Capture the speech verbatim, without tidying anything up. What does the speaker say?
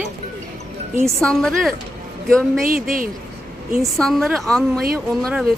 İnsanları gömmeyi değil, insanları anmayı, onlara.